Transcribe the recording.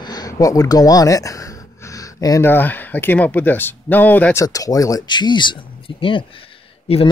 What would go on it? And I came up with this. No, that's a toilet. Jeez, you can't. Even